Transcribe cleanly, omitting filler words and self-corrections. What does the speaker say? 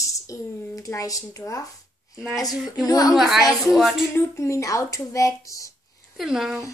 Im gleichen Dorf. Nein, also wir nur wohnen nur ein ungefähr 5 Ort. Minuten mit dem Auto weg. Genau.